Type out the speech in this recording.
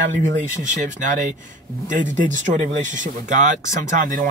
Relationships. Now they destroy their relationship with God. Sometimes they don't